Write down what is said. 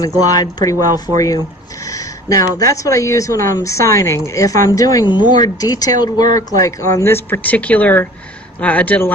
To glide pretty well for you. Now that's what I use when I'm signing. If I'm doing more detailed work, like on this particular, I did a